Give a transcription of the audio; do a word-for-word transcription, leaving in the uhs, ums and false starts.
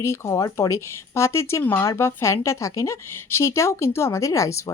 হওয়ার পরে ভাতের যে মাড় বা ফ্যানটা থাকে না, সেটাও কিন্তু আমাদের রাইস।